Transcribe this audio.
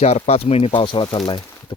4-5 महिने पावसाळा चालला आहे. इथं.